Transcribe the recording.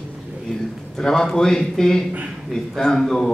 El trabajo este, estando